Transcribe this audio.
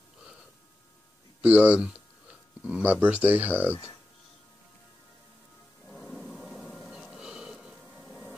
Begun. My birthday had.